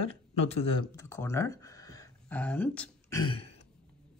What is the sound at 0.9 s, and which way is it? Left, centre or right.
Speech, centre.